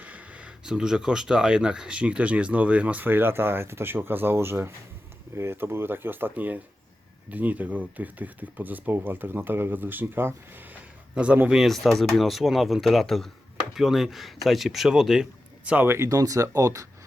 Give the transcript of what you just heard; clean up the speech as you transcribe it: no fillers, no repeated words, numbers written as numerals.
Są duże koszty, a jednak silnik też nie jest nowy, ma swoje lata. Tutaj się okazało, że to były takie ostatnie dni tych podzespołów alternatora rozrusznika. Na zamówienie została zrobiona osłona, wentylator kupiony. Słuchajcie, przewody całe idące od